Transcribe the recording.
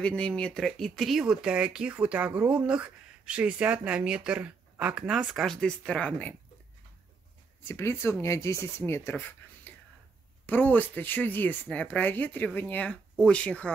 Метра и три вот таких вот огромных 60 на метр окна с каждой стороны. Теплица у меня 10 метров. Просто чудесное проветривание, очень хорошее.